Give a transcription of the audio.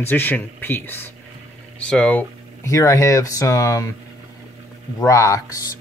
Transition piece. So here I have some rocks.